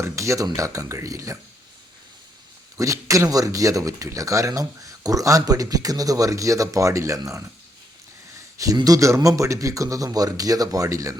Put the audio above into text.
വർഗീയത ഉണ്ടാക്കാൻ കഴിയില്ല. ഒരിക്കലും വർഗീയത പറ്റില്ല. കാരണം ഖുർആൻ പഠിപ്പിക്കുന്നത് വർഗീയത പാടില്ലെന്നാണ്. ഹിന്ദുധർമ്മം പഠിപ്പിക്കുന്നതും വർഗീയത പാടില്ലെന്നാണ്.